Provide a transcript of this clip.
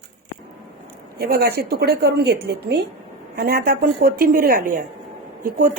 हे बघा, असे तुकडे करून घेतलेत मी. आणि आता आपण कोथिंबीर घालूया. ही कोथिंबीर.